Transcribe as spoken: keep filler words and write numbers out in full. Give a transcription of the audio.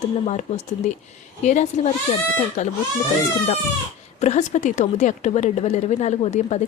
మార్పు వస్తుంది. ఏ రాశుల వారికి అద్భుతం కలబోతుందో తెలుసుకుందాం. బృహస్పతి తొమ్మిది అక్టోబర్ రెండు వేల ఇరవై నాలుగు ఉదయం పది.